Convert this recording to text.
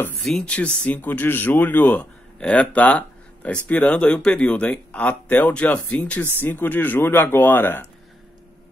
25 de julho. É, tá expirando aí o período, hein? Até o dia 25 de julho agora.